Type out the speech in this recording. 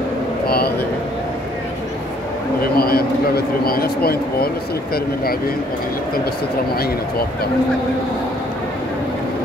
هذه رماية، لعبة رماية نفس بوينت بول، بس انك ترمي اللاعبين، طبعا تلبس سترة معينة أتوقع.